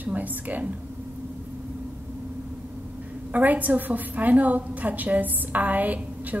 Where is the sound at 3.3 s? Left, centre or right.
Right.